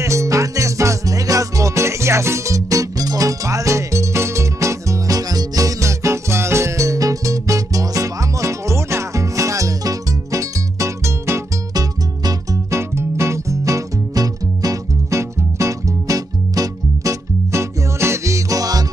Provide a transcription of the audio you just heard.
Están esas negras botellas, compadre? En la cantina, compadre. Pues vamos por una. Sale. Yo le digo a